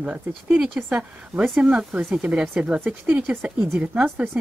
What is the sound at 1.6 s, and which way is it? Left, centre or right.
A woman's voice, right.